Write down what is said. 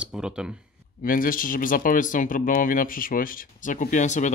Z powrotem. Więc jeszcze, żeby zapobiec temu problemowi na przyszłość, zakupiłem sobie